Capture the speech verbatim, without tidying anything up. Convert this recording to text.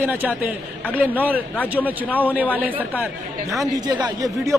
देना चाहते हैं। अगले नौ राज्यों में चुनाव होने वाले हैं, सरकार ध्यान दीजिएगा। ये वीडियो।